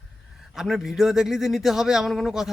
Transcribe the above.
আপনার ভিডিও দেখলেই যে নিতে হবে এমন কোনো কথা।